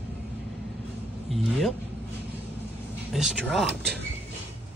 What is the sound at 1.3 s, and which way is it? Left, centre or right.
Speech, centre.